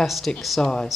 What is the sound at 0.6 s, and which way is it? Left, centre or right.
Speech, left.